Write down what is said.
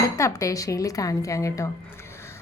അടുത്ത അപ്ഡേഷനിൽ കാണിക്കാം കേട്ടോ.